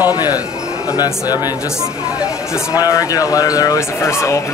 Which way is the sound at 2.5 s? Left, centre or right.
Left.